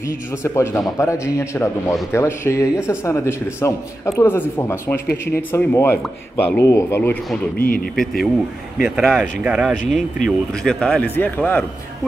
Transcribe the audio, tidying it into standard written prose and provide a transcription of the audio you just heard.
Vídeos, você pode dar uma paradinha, tirar do modo tela cheia e acessar na descrição a todas as informações pertinentes ao imóvel, valor, valor de condomínio, IPTU, metragem, garagem, entre outros detalhes e, é claro, o